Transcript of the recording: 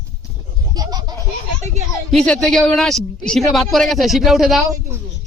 পিছের থেকে হবে না, শিবরা ভাত পড়ে গেছে, শিবরা উঠে দাও।